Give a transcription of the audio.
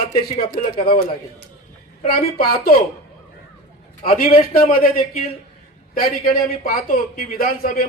प्रात्यक्षिक आपल्याला करावं लागेल. पण आम्ही पाहतो, अधिवेशनामध्ये देखील त्या ठिकाणी आम्ही पाहतो की विधानसभे.